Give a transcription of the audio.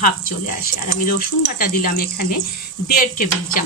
ভাব চলে আসে। আর আমি রসুন বাটা দিলাম এখানে 1.5 টেবিল চামচ।